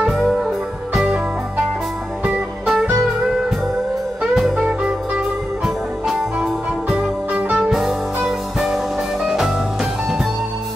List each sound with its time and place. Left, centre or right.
0.0 s music: centre
2.7 s music: centre
4.2 s music: centre
7.3 s music: right
7.7 s music: centre